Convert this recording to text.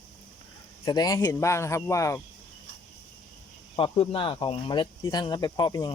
แสดงให้เห็นบ้างนะครับว่า ความคืบหน้าของเมล็ดที่ท่านนำไปเพาะเป็นยัง